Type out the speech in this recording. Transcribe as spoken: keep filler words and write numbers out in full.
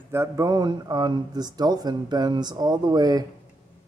That bone on this dolphin bends all the way.